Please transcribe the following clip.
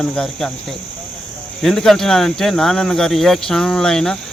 గారికి అంతే. ఎందుకంటున్నానంటే నాన్నన్న గారు ఏ క్షణంలో అయినా.